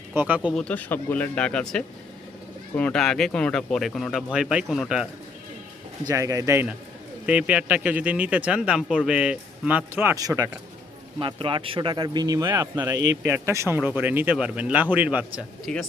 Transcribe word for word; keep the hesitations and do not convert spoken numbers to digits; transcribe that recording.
ককা কবুতর সবগুলোর ডাক আছে, কোনোটা আগে কোনোটা পরে, কোনোটা ভয় পায়, কোনোটা জায়গায় দেয় না। তো এই পেয়ারটা কেউ যদি নিতে চান দাম পড়বে মাত্র আটশো টাকা। মাত্র আটশো টাকার বিনিময়ে আপনারা এই পেয়ারটা সংগ্রহ করে নিতে পারবেন, লাহোরির বাচ্চা, ঠিক আছে।